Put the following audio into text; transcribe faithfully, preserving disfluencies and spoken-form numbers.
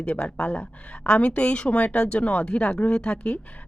দেবার পালা। আমি তো এই সময়টার জন্য অধীর আগ্রহে থাকি।